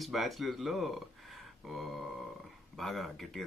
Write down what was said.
బ్యాచిలర్లో బాగా గట్టిగా.